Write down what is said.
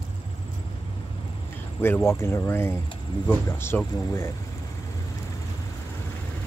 We had to walk in the rain. We both got soaking wet.